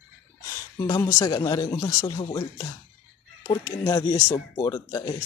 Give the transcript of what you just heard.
Vamos a ganar en una sola vuelta, porque nadie soporta esto.